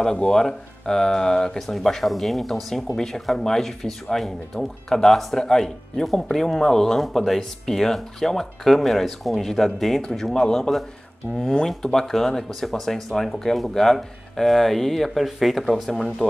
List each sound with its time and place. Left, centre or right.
0.0 s speech: centre